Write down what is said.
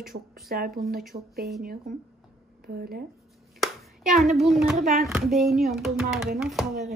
Çok güzel. Bunu da çok beğeniyorum. Böyle. Yani bunları ben beğeniyorum. Bunlar benim favori.